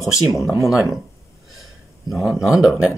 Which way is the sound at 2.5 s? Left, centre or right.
Centre.